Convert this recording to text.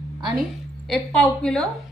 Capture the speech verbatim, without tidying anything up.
आणि एक पाव किलो.